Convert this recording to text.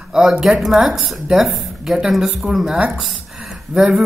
Get max def get underscore max, where we